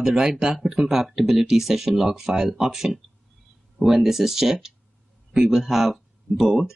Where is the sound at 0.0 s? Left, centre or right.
Centre.